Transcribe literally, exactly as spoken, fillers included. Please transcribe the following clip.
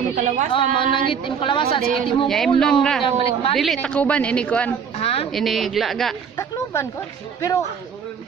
Kalawasan. Oh, manangit im kalawasan, sakit imong Ya imnon ra. Balik-balik. Dili takuban ini kuan. Ha? Ini glaga. Takluban ko. Pero.